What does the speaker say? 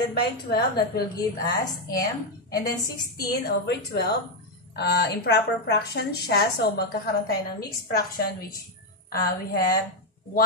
By 12, that will give us m. And then 16 over 12, improper fraction siya. So, magkakaroon tayo ng mixed fraction which we have 1.